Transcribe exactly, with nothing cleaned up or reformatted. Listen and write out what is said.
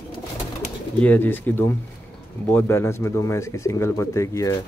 ये है जी इसकी दुम, बहुत बैलेंस में दुम है इसकी, सिंगल पत्ते की है।